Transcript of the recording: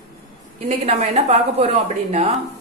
இன்னைக்கு நம்ம என்ன பார்க்க போறோம் அப்படின்னா,